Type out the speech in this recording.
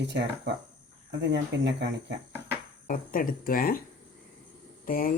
ചേർക്കുക. അത് ഞാൻ പിന്നെ കാണിക്കാം. വറുത്തെടുത്തു. തേങ്ങ.